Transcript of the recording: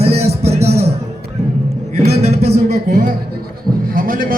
ಒಳ್ಳೆಯ ಸ್ಪರ್ಧಾಳು. ಇಲ್ಲೊಂದು ನೆನಪಿಸ್ಬೇಕು, ಹಮಲಿ.